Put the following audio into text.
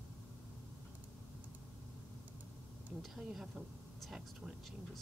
You can tell you have the text when it changes.